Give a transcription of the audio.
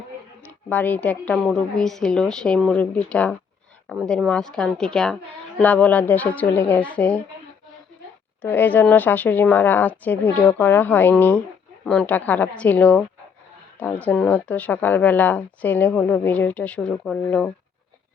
বাড়িতে একটা মুরব্বি ছিল, সেই মুরব্বিটা আমাদের মাঝখান থেকে না বলা দেশে চলে গেছে। তো এই জন্য শাশুড়ি মারা আছে, ভিডিও করা হয়নি, মনটা খারাপ ছিল তার জন্য। তো সকালবেলা ছেলে হলো ভিডিওটা শুরু করলো।